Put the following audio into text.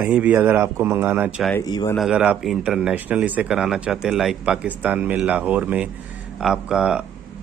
कहीं भी अगर आपको मंगाना चाहे, इवन अगर आप इंटरनेशनल इसे कराना चाहते हैं, लाइक पाकिस्तान में लाहौर में आपका।